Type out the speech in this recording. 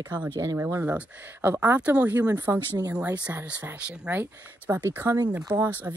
Psychology, anyway, one of those, of optimal human functioning and life satisfaction, right? It's about becoming the boss of